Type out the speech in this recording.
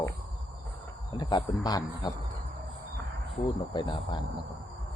บรรยากาศเป็นบ้านนะครับ พูดออกไปหน้าบ้านนะครับ